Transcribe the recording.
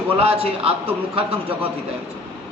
বলা আছে আত্মমুখার্থং জগৎ হিতায়।